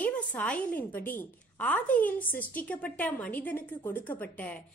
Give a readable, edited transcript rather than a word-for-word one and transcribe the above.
தேவ சாயலின்படி ஆதியில் சிருஷ்டிக்கப்பட்ட மனிதனுக்கு கொடுக்கப்பட்ட